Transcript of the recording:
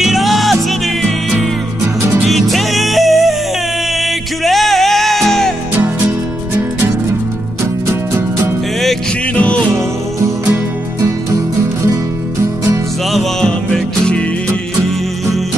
らずにいてくれ。駅のざわめき。